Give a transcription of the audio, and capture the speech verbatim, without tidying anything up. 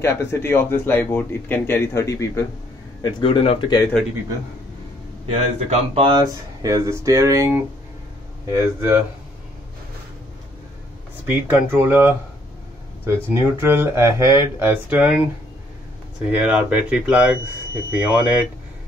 Capacity of this lifeboat, it can carry thirty people. It's good enough to carry thirty people. Here is the compass, here's the steering, here's the speed controller. So it's neutral, ahead, astern. So here are battery plugs. If we on it,